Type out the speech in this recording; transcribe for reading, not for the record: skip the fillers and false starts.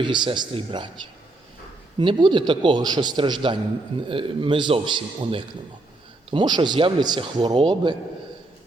Сестри і браття. Не буде такого, що страждань ми зовсім уникнемо, тому що з'являться хвороби.